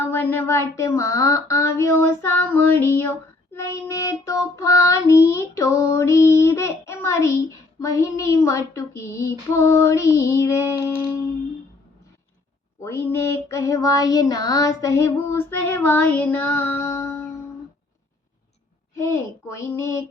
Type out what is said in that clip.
વનવાટમાં આવ્યો સામળિયો, લઈને તોફાની ટોળી રે, એ મારી મહિની મટુકી ફોડી રે. કોઈને કહેવાય ના, સહેવું સહેવાય ના, હે કોઈને.